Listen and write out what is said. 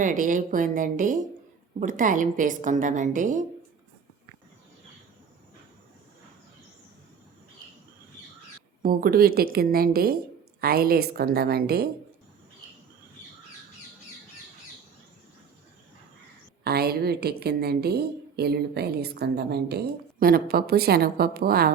Ready అయిపోయిందండి. ఇప్పుడు తాలింపు వేసుకుందామండి. మూకుడు వీటెక్కిందండి. ఆయిల్ వేసుకుందామండి. ఆయిల్ వీటెక్కిందండి. వెల్లుల్లిపాయలు వేసుకుందామండి. మినప్పప్పు, శనగపప్పు,